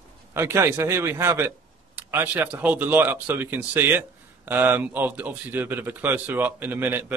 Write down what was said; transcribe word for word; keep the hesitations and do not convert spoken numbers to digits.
Okay, so here we have it. I actually have to hold the light up so we can see it. Um, I'll obviously do a bit of a closer up in a minute, but